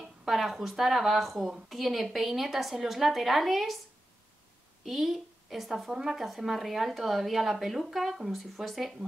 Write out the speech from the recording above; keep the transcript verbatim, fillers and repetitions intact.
Para ajustar abajo. Tiene peinetas en los laterales y esta forma que hace más real todavía la peluca, como si fuese